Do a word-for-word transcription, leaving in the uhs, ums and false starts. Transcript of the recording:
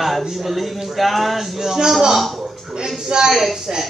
You believe in God? You don't Snowball. Inside, I said.